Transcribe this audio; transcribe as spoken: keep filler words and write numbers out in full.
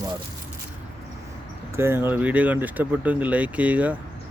മാറും. ഓക്കെ, ഞങ്ങൾ വീഡിയോ കണ്ട് ഇഷ്ടപ്പെട്ടുവെങ്കിൽ ലൈക്ക് ചെയ്യുക.